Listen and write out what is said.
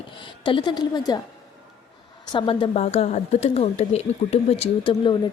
తల్లిదండ్రుల మధ్య సంబంధం బాగా అద్భుతంగా ఉంటుంది. మీ కుటుంబ జీవితంలో ఉన్న